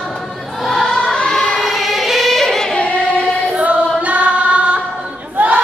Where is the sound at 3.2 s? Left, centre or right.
Right.